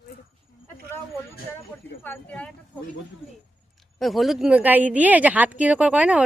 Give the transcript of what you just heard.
ওই হলুদ গায়ে দিয়ে যে হাত কীরকম করে না।